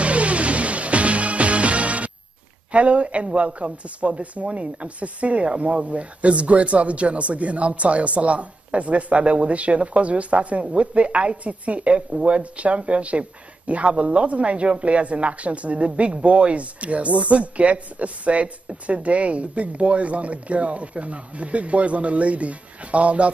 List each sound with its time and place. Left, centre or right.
0.0 s music: right
2.7 s speech: right